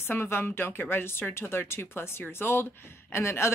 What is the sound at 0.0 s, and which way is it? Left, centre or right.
A woman's voice, left.